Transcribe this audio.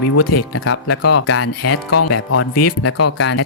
Vivotek นะครับ แล้วก็การ add กล้องแบบ ONVIF แล้วก็การ add